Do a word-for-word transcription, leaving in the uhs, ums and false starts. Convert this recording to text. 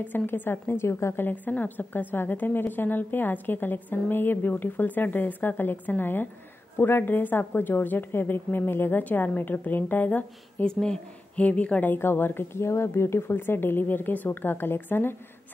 Collection के साथ में जीव का कलेक्शन। आप सबका स्वागत है मेरे चैनल पे। आज के कलेक्शन में ये ब्यूटीफुल सा ड्रेस का कलेक्शन आया। पूरा ड्रेस आपको जॉर्जेट फैब्रिक में मिलेगा, चार मीटर प्रिंट आएगा। इसमें हेवी कढ़ाई का वर्क किया हुआ है। ब्यूटीफुल से डेली वेयर के सूट का कलेक्शन है।